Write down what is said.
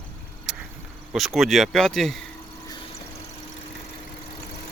По Шкоді А5.